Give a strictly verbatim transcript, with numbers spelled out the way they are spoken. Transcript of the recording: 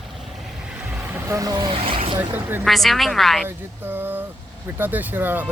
मित्रांनो, सायकल प्रेमी Resuming ride. आयोजित अ, विटा ते शिराळा.